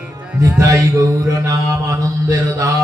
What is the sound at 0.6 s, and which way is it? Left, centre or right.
A man's voice, right.